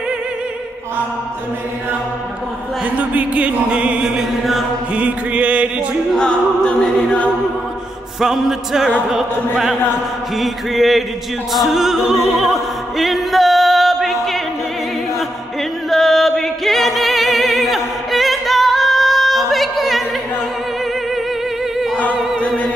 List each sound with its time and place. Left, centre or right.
2.8 s music: centre
6.1 s music: centre
8.2 s a sound: centre
10.3 s a sound: centre
11.5 s opera: centre
15.9 s singing: centre